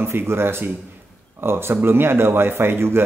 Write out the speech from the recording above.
Konfigurasi. Oh, sebelumnya ada WiFi juga.